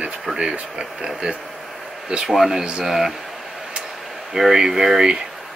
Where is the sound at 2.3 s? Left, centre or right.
Centre.